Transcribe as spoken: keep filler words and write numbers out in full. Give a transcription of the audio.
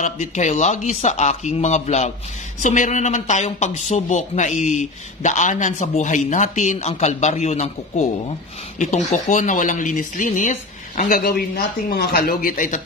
Update kayo lagi sa aking mga vlog. So meron na naman tayong pagsubok na idaanan sa buhay natin, ang kalbaryo ng kuko. Itong kuko na walang linis-linis, ang gagawin nating mga kalugit ay